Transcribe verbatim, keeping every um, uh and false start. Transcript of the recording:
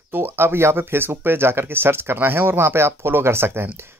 तो अब यहाँ पे फेसबुक पे जाकर के सर्च करना है और वहाँ पे आप फॉलो कर सकते हैं।